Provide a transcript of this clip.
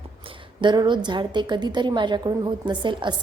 दररोज झाडते. कधीतरी माझ्याकडून होत नसेल असं.